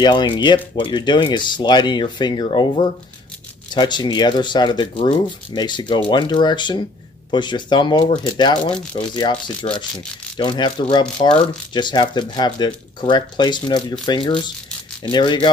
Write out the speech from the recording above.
Yelling Yip, what you're doing is sliding your finger over, touching the other side of the groove, makes it go one direction. Push your thumb over, hit that one, goes the opposite direction. Don't have to rub hard, just have to have the correct placement of your fingers. And there you go.